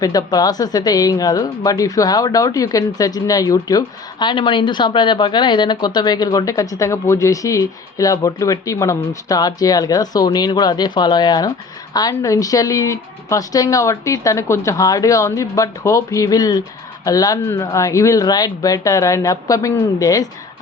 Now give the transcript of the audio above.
పెద్ద ప్రాసెస్ అయితే ఏం కాదు. But if you have doubt, you can search in the YouTube. And మన హిందూ సాంప్రదాయ ప్రకారం ఏదైనా కొత్త వెహికల్ కొంటే ఖచ్చితంగా పూజ చేసి ఇలా బొట్లు పెట్టి మనం స్టార్ట్ చేయాలి కదా. సో నేను కూడా అదే ఫాలో అయ్యాను. And initially first time కాబట్టి తను కొంచెం హార్డ్గా ఉంది, but hope he will learn, he will ride better and upcoming days.